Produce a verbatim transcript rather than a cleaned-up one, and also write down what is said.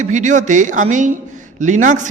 ভিডিওতে আমি লিনাক্স।